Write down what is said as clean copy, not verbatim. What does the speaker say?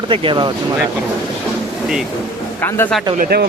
का भावात तुम्हाला? ठीक. कांदा साठवलं तेव्हा.